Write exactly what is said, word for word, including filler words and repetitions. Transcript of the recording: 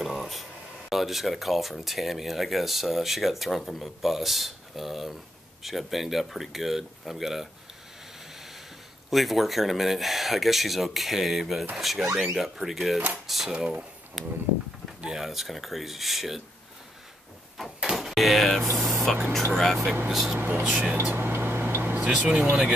Off. I just got a call from Tammy. I guess uh, she got thrown from a bus. Um, she got banged up pretty good. I've got to leave work here in a minute. I guess she's okay, but she got banged up pretty good. So, um, yeah, that's kind of crazy shit. Yeah, fucking traffic. This is bullshit. Just when you want to get